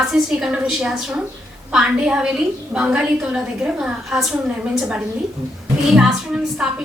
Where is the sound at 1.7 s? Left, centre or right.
Centre.